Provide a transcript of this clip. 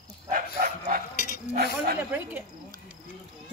Mejor dile break it.